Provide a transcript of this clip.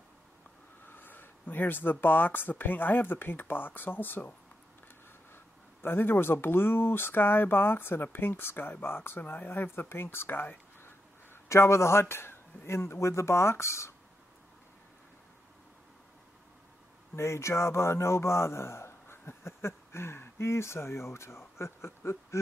And here's the box, the pink. I have the pink box also. I think there was a blue sky box and a pink sky box, and I have the pink sky. Jabba the Hutt in with the box. Nay Jabba, no bother. Isayoto.